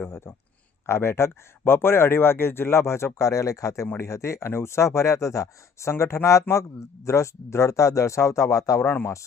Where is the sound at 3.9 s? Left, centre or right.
Left.